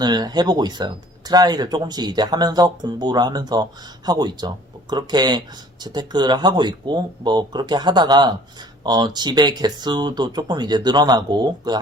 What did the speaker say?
해보고 있어요. Try를 조금씩 이제 하면서 공부를 하면서 하고 있죠. 뭐 그렇게 재테크를 하고 있고, 뭐 그렇게 하다가 집의 개수도 조금 이제 늘어나고, 그